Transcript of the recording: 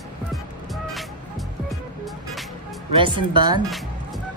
Resin bond.